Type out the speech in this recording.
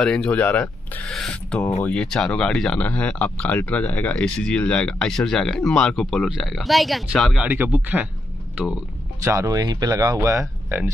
Arrange हो जा रहा है। तो ये चारों गाड़ी जाना है आपका, अल्ट्रा जाएगा, ACGL जाएगा, आइसर जाएगा एंड मार्को पोलो जाएगा। चार गाड़ी का बुक है तो चारों यहीं पे लगा हुआ है। एंड।